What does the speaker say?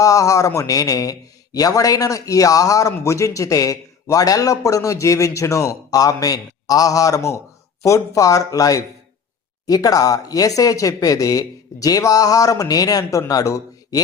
ఆహారము నేనే, ఎవడైనను ఈ ఆహారం భుజించితే వాడెల్లప్పుడూ జీవించును. ఆమేన్. ఆహారము, food for life. ఇక్కడ యేసయ్య చెప్పేది జీవాహారము నేనే అంటున్నాడు.